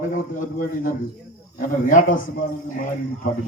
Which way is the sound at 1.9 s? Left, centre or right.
Left.